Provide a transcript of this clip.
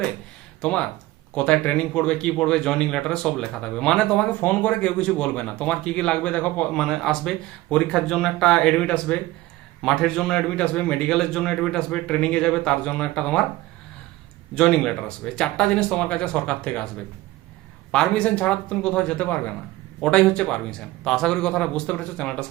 তোমার কোথায় ট্রেনিং পড়বে, কি পড়বে, জয়েনিং লেটারে সব লেখা থাকবে। মানে তোমাকে ফোন করে কেউ কিছু বলবে না। তোমার কি কি লাগবে দেখো, মানে আসবে পরীক্ষার জন্য একটা অ্যাডমিট আসবে, মাঠের জন্য অ্যাডমিট আসবে, মেডিকেলের জন্য অ্যাডমিট আসবে, ট্রেনিংয়ে যাবে তার জন্য একটা তোমার জয়েনিং লেটার আসবে। চারটা জিনিস তোমার কাছে সরকার থেকে আসবে। পারমিশন ছাড়া তো তুমি কোথাও যেতে পারবে না, ওটাই হচ্ছে পারমিশন। তো আশা করি কথাটা বুঝতে পেরেছো। চ্যানেলটা।